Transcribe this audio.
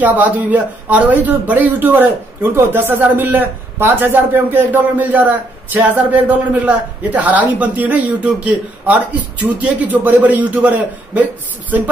क्या बात हुई है। और वही जो बड़े यूट्यूबर है उनको 10,000 मिल रहा है, 5,000 रुपये उनको $1 मिल जा रहा है, 6,000 रुपये $1 मिल रहा है। ये तो हरामी बनती है ना यूट्यूब की। और इस चूतिए की जो बड़े बड़े यूट्यूबर है, मैं सिंपल।